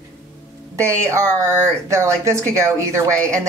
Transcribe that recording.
They're like, this could go either way. And